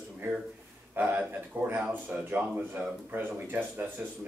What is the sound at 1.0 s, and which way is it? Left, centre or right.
Speech, right.